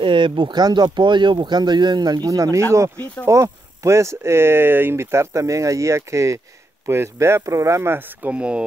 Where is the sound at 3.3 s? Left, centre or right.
Right.